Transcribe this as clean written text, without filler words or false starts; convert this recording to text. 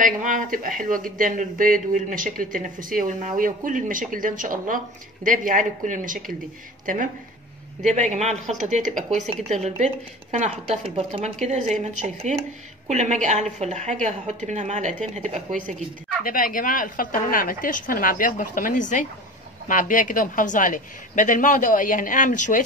يا جماعة هتبقى حلوة جدا للبيض والمشاكل التنفسية والمعويه وكل المشاكل ده ان شاء الله، ده بيعالج كل المشاكل دي. تمام. ده بقى يا جماعة الخلطة دي هتبقى كويسة جدا للبيض، فأنا هحطها في البرطمان كده زي ما أنتم شايفين، كل ما اجي اعلف ولا حاجة هحط منها معلقتين، هتبقى كويسة جدا. ده بقى يا جماعة الخلطة اللي أنا عملتها، شوف أنا معبيها في برطمان إزاي، معبيها كده ومحافظة عليه، بدل ما اقعد يعني اعمل شوية.